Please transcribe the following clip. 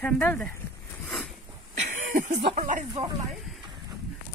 Tembel de. Zorlayın zorlayın.